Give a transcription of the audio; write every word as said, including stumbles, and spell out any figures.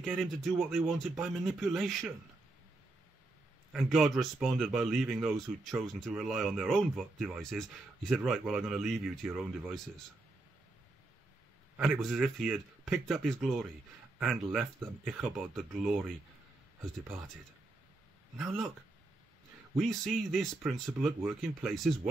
Get him to do what they wanted by manipulation. And God responded by leaving those who'd chosen to rely on their own devices. He said, right, well, I'm going to leave you to your own devices. And it was as if he had picked up his glory and left them. Ichabod, the glory has departed. Now look, we see this principle at work in places.